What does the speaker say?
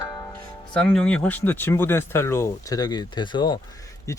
쌍용이 훨씬 더 진보된 스타일로 제작이 돼서.